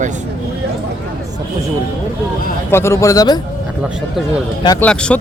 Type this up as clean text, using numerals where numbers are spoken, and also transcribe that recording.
কতর উপরে যাবে? 1,70,000। 1 লাখ।